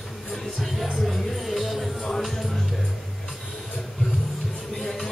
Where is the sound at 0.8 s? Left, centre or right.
Centre.